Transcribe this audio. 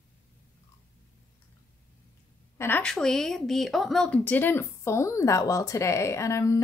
And actually, the oat milk didn't foam that well today, and I'm